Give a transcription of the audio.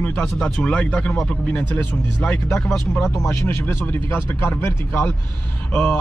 Nu uitați să dați un like, dacă nu v-a plăcut, bineînțeles, un dislike. Dacă v-ați cumpărat o mașină și vreți să o verificați pe carVertical,